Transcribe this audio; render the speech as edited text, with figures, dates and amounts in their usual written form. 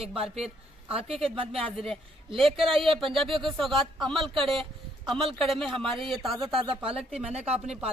एक बार फिर आपकी खिदमत में हाजिर है, लेकर आइए पंजाबियों के सौगात अमल कड़े। अमल कड़े में हमारी ये ताज़ा ताज़ा पालक थी, मैंने कहा अपनी पालक।